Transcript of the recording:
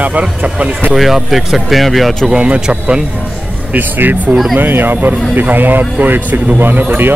यहाँ पर 56। तो ये आप देख सकते हैं, अभी आ चुका हूँ मैं 56 स्ट्रीट फूड में। यहाँ पर दिखाऊंगा आपको एक से एक दुकान है बढ़िया।